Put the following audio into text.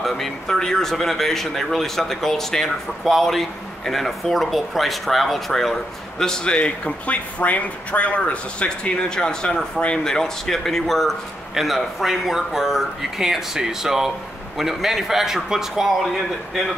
I mean, 30 years of innovation, they really set the gold standard for quality and an affordable price travel trailer. This is a complete framed trailer. It's a 16-inch on center frame. They don't skip anywhere in the framework where you can't see. So when the manufacturer puts quality into